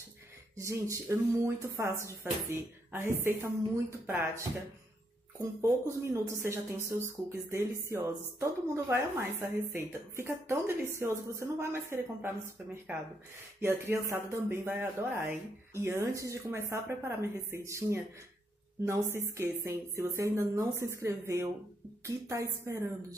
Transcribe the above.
Gente, é muito fácil de fazer, a receita é muito prática. Com poucos minutos você já tem os seus cookies deliciosos. Todo mundo vai amar essa receita. Fica tão delicioso que você não vai mais querer comprar no supermercado. E a criançada também vai adorar, hein? E antes de começar a preparar minha receitinha, não se esqueçam, se você ainda não se inscreveu, o que tá esperando?